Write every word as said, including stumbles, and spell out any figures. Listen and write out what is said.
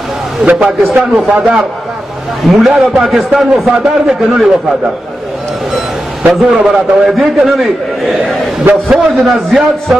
د پاکستان وفادار، مولا د پاکستان وفادار دی که نه دی وفادار؟ په زوره به راته وایي دی که نه دی؟ د فوج نه زیات.